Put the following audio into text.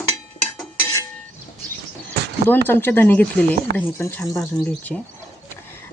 2 चमचे धने घेतलेले, धने पण छान भाजून घ्यायचे.